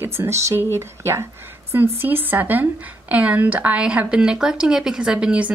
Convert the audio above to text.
It's in the shade, yeah, it's in C7, and I have been neglecting it because I've been using